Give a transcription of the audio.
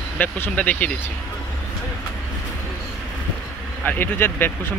Back পোর্শনটা দেখিয়ে দিচ্ছি। আর A to Z back portion.